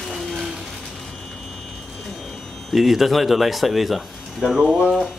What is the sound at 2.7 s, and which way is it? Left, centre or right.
Speech, centre.